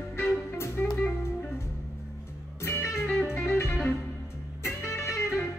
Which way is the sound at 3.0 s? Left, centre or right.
Centre.